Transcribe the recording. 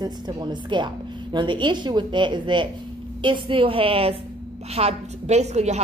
Sensitive on the scalp. Now the issue with that is that it still has basically your